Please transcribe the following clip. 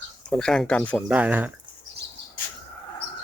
ค่อนข้างกันฝนได้นะฮะ